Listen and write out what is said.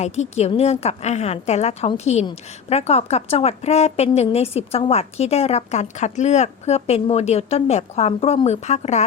ที่เกี่ยวเนื่องกับอาหารแต่ละท้องถิ่น ประกอบกับจังหวัดแพร่เป็น1ใน 10 จังหวัดที่ได้รับการคัดเลือก เพื่อเป็นโมเดลต้นแบบความร่วมมือภาครัฐ